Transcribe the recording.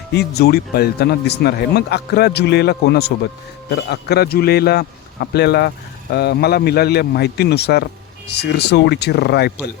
ही जोडी पळताना दिसणार आहे. मग 11 जुलैला कोणासोबत? तर 11 जुलैला आपल्याला मला मिळालेल्या माहितीनुसार सिरसवडीची रायफल.